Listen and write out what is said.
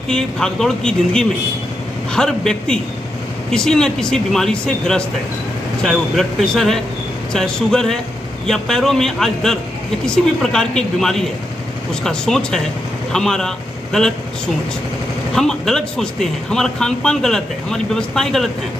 की भागदौड़ की ज़िंदगी में हर व्यक्ति किसी न किसी बीमारी से ग्रस्त है, चाहे वो ब्लड प्रेशर है, चाहे शुगर है, या पैरों में आज दर्द या किसी भी प्रकार की एक बीमारी है। उसका सोच है हमारा गलत सोच। हम गलत सोचते हैं, हमारा खान पान गलत है, हमारी व्यवस्थाएं गलत हैं।